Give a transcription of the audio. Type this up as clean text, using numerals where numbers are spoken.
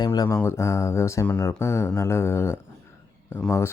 டைமில் விவசாயம் பண்ணுறப்ப நல்ல மகசூல்.